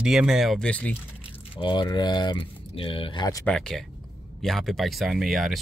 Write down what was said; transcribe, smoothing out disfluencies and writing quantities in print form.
JDM है obviously और hatchback है। यहाँ पे पाकिस्तान में ARS।